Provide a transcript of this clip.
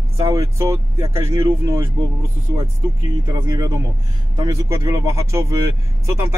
Cały, co jakaś nierówność, bo po prostu słuchać stuki i teraz nie wiadomo. Tam jest układ wielowahaczowy, co tam